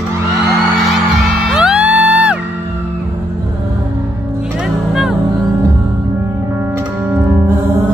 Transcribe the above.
Yan na.